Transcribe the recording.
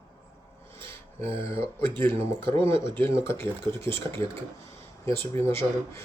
Отдельно макарони, отдельно котлетки. Отакі ось котлетки я собі нажарив.